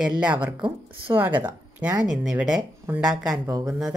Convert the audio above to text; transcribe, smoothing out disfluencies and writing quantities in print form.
എല്ലാവർക്കും സ്വാഗതം. ഞാൻ ഇന്നിവിടെ ഉണ്ടാക്കാൻ പോകുന്നത്